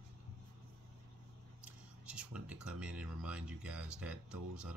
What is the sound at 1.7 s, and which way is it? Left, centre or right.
Speech, centre.